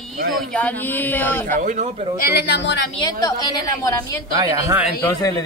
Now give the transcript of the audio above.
Ya, pero hoy no, pero el enamoramiento. Ay, ajá, entonces le